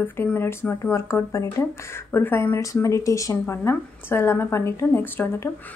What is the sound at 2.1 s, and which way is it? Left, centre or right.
A woman's voice, left.